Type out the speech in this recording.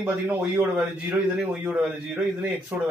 பார்த்தீங்கன்னா ஒய்யோட வேல்யூ 0, இதுலேயும் ஒய்யோட வேல்யூ 0, இதுலேயும் எக்ஸோட.